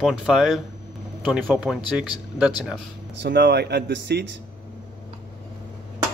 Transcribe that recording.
0.5, 24.6, that's enough. So now I add the seeds.